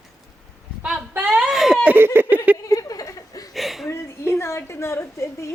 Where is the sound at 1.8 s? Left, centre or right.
Right.